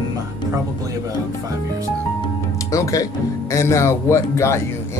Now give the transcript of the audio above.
Probably about 5 years now. Okay. And what got you